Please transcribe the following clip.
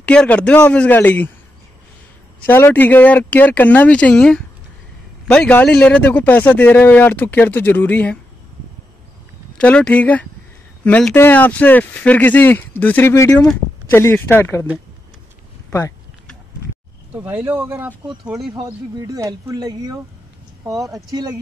Care करते हो आप इस गाड़ी की। चलो ठीक है यार, केयर करना भी चाहिए भाई, गाड़ी ले रहे देखो पैसा दे रहे हो यार, तो केयर तो ज़रूरी है। चलो ठीक है, मिलते हैं आपसे फिर किसी दूसरी वीडियो में। चलिए स्टार्ट कर दें, बाय। तो भाई लोग, अगर आपको थोड़ी बहुत भी वीडियो हेल्पफुल लगी हो और अच्छी लगी।